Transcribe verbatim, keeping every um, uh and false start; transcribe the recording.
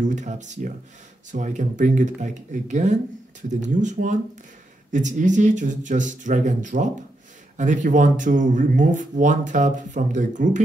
Tabs here. So I can bring it back again to the news one. It's easy, just, just drag and drop. And if you want to remove one tab from the grouping,